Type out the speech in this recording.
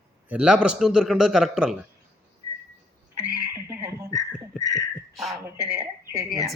എല്ലാ പ്രശ്നവും തീർക്കേണ്ടത് കലക്ടറല്ലേ? ശരിയാ.